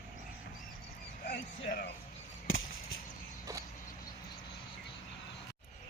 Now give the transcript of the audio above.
Jay Siyaram.